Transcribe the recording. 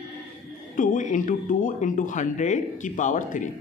2 into 2 into 100 की power 3।